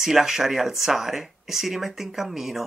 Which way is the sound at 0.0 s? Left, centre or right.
Centre.